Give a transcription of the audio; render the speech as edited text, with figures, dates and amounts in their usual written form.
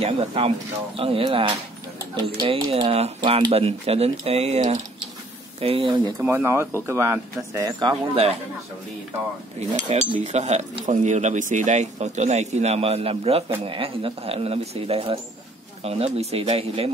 Giảm là không, có nghĩa là từ cái van bình cho đến những cái mối nối của cái van nó sẽ có vấn đề, thì nó sẽ bị có thể phần nhiều là bị xì đây. Còn chỗ này khi nào mà làm rớt làm ngã thì nó có thể là nó bị xì đây thôi. Còn nếu bị xì đây thì lấy.